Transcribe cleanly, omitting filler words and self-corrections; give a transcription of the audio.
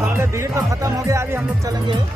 भीड़ तो खत्म हो गया, अभी हम लोग चलेंगे।